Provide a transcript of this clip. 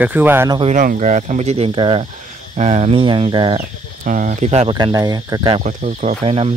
ກໍຄືວ່າເນາະ ພີ່ນ້ອງ ກໍทางบ่จิตเองก็มีหยังก็ผิดพลาดประการใด ก็กราบขอโทษขออภัยนำ